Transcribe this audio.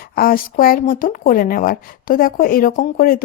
Square মতন করে নেওয়ার। তো দেখো এরকম করে।